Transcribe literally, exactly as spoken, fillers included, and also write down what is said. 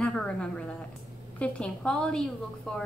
Never remember that. fifteen, quality you look for.